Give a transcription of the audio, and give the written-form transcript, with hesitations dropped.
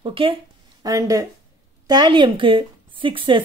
Okay, and தாலியம்க்கு 6s.